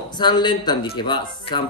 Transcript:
3連単でいけば3